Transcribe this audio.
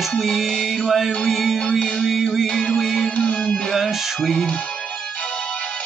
Wheel, wheel, wheel, wheel, wheel, wheel, wheel.